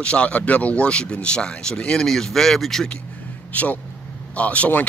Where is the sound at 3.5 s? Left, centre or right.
Left.